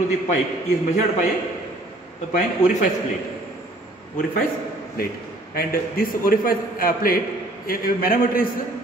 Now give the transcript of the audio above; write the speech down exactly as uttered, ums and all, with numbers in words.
The pipe is measured by a by an orifice plate. Orifice plate, and this orifice uh, plate, a, a manometer is.